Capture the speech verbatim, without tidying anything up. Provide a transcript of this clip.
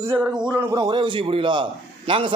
ஊரில் பூரா ஒரே ஊசி போடுவீங்களா? நாங்கள்.